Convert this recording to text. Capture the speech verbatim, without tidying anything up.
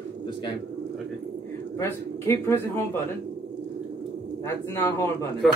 This game. Okay. Press, keep pressing home button. That's not home button.